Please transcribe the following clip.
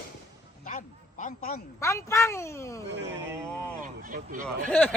ตันปังปัง ปังปัง โอ้ สุดยอด